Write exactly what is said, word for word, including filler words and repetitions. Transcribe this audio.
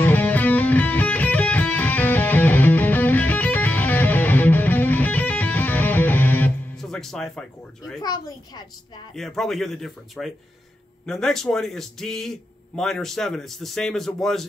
Sounds like sci-fi chords, right? You probably catch that. Yeah, probably hear the difference, right? Now, the next one is D minor seven. It's the same as it was.